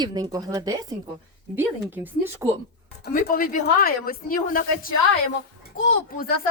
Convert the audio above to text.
Рівненько, гладесенько, біленьким сніжком. Ми повибігаємо, снігу накачаємо, купу.